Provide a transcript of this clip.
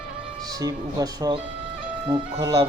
শিব উপাসক মোক্ষ লাভ।